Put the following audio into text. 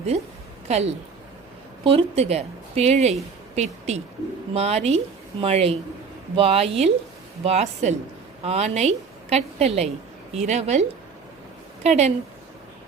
கல். பொருத்துக. பேழை பெட்டி, மாரி மழை, வாயில் வாசல், ஆணை கட்டளை, இரவல் கடன்.